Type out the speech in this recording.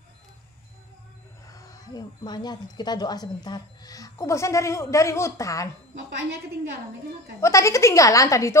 Ayo, maknya kita doa sebentar. Aku bosan dari hutan. Bapaknya ketinggalan lagi makan. Oh, tadi ketinggalan tadi itu.